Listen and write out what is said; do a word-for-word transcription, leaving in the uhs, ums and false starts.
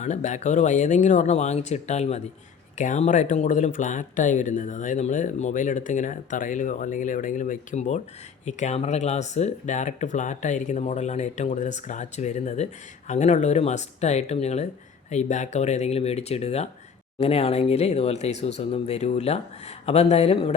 Back cover ഏതെങ്കിലും ഒരെണ്ണം വാങ്ങിച്ചിട്ടാൽ മതി. ക്യാമറ ഏറ്റവും കൂടുതലും ഫ്ലാറ്റായി വരുന്നത്, അതായത് നമ്മൾ മൊബൈലെടുത്ത് ഇങ്ങനെ തറയിൽ അല്ലെങ്കിൽ എവിടെയെങ്കിലും വെക്കുമ്പോൾ ഈ ക്യാമറയുടെ ഗ്ലാസ് ഡയറക്റ്റ് ഫ്ലാറ്റായിരിക്കുന്ന മോഡലിലാണ് ഏറ്റവും കൂടുതൽ സ്ക്രാച്ച് വരുന്നത്. അങ്ങനെയുള്ളവർ മസ്റ്റായിട്ടും നിങ്ങൾ ഈ ബാക്ക് കവർ ഏതെങ്കിലും മേടിച്ചിടുക. അങ്ങനെയാണെങ്കിൽ ഇതുപോലത്തെ ഇഷ്യൂസ് ഒന്നും വരില്ല. അപ്പോൾ എന്തായാലും ഇവിടെ.